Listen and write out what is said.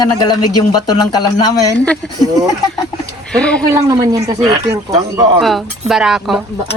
Nagalamig yung bato ng kalan namin. Pero okay lang naman yan kasi pure coffee. Oh, barako.